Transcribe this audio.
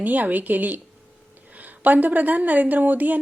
यावेळी केली. पंतप्रधान नरेंद्र मोदी.